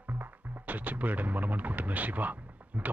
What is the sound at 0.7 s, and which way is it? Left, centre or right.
Speech, right.